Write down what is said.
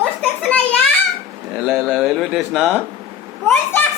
Station అయ్యా. Railway స్టేషనా? Police.